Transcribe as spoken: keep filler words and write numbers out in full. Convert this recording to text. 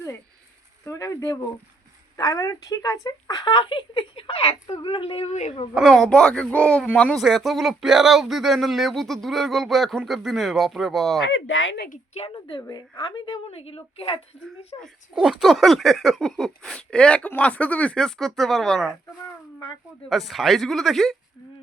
তোমাকে আমি দেবো। তাই বললাম ঠিক আছে। আমি দেখি এতগুলো লেবু, এ ভগবান। আমি অবাক গো, মানুষ এতগুলো পেয়ারা অবধি দেয় না, লেবু তো দূরের গল্প এখনকার দিনে। বাপরে বাপ। আরে দেয় নাকি, কেন দেবে? আমি দেবো নাকি লোককে এত জিনিস আসছে। কত লেবু এক মাসে তুমি শেষ করতে পারবা না। তোমার মাকেও দেবো। আর সাইজগুলো দেখি। হুম।